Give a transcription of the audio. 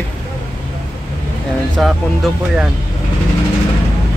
Ayan, sa condo po yan.